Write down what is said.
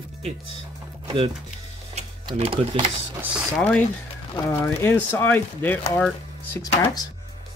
it. Let me put this aside. Inside there are 6 packs.